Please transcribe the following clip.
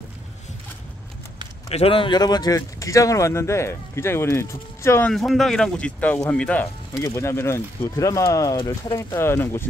네, 저는 여러분 제 기장을 왔는데 기장에 보니 죽전 성당이라는 곳이 있다고 합니다. 이게 뭐냐면은 그 드라마를 촬영했다는 곳이.